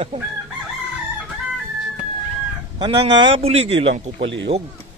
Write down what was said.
Hana nga, buligi lang ko palihog.